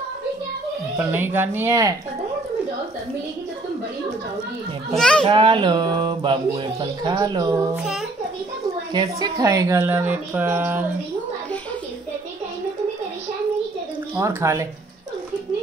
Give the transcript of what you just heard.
Apple नहीं खानी है। पता है तुम्हें डॉल तब मिलेगी जब तुम बड़ी हो जाओगी। एप्पल खा लो बाबू, एप्पल खा लो। कैसे खाएगा लव एप्पल? और खा ले।